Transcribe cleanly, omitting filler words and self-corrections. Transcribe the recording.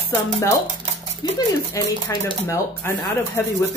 Some milk. You can use any kind of milk. I'm out of heavy whipping.